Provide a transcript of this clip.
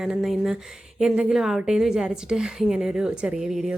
ഞാനെന്നാൽ ഇന്ന് എന്തെങ്കിലും ആവട്ടെ എന്ന് വിചാരിച്ചിട്ട് ഇങ്ങനെ ഒരു ചെറിയ വീഡിയോ.